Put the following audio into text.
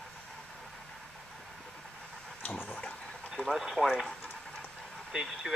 Oh my lord. T minus 20. Stage 2.